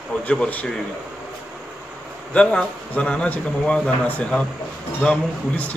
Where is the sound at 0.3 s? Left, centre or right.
Centre.